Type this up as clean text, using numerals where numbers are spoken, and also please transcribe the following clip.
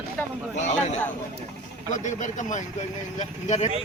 కొద్దిగా పెరకమ్మా, ఇంకా ఇంకా ఇంకా.